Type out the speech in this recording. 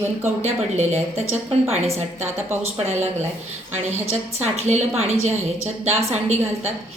कवट्या पडलेल्या आहेत, त्याच्यात पण पाणी साठतं. आता पाऊस पडायला लागला आहे आणि ह्याच्यात साठलेलं पाणी जे आहे ह्याच्यात डास अंडी घालतात.